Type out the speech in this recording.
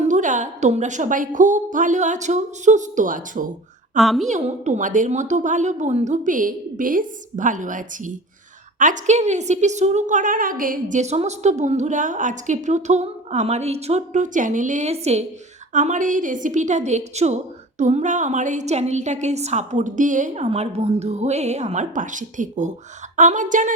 বন্ধুরা, তোমরা সবাই খুব ভালো আছো, সুস্থ আছো। আমিও তোমাদের মতো ভালো বন্ধু পেয়ে বেশ ভালো আছি। আজকের রেসিপি শুরু করার আগে যে সমস্ত বন্ধুরা আজকে প্রথম আমার এই ছোট্ট চ্যানেলে এসে আমার এই রেসিপিটা দেখছো, তোমরা আমার এই চ্যানেলটাকে সাপোর্ট দিয়ে আমার বন্ধু হয়ে আমার পাশে থেকো। আমার জানা।